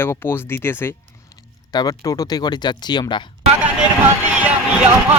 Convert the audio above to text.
দেখো পোস্ট দিতেছে। তারপর টোটোতে করে যাচ্ছি আমরা। বাগানের মালি আমি।